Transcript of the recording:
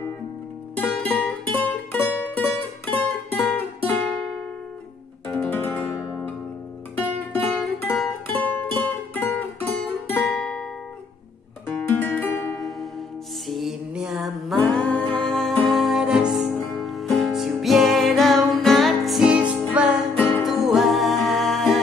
Si me amaras, si hubiera una chispa en tu